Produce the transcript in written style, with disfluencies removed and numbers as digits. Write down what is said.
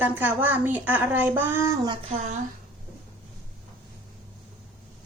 กันค่ะว่ามีอะไรบ้างนะคะ